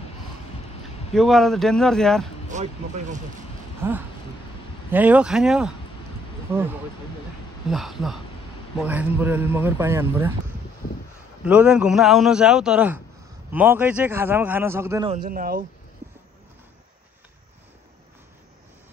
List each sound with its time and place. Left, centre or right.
1.1 s speech: centre
2.5 s speech: right
3.8 s speech: centre
7.7 s speech: centre
11.4 s speech: centre
15.2 s speech: right